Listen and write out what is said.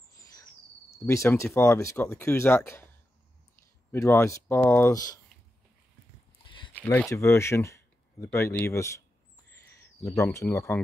The B75, it's got the Cuzak mid-rise bars, the later version of the brake levers, and the Brompton lock-on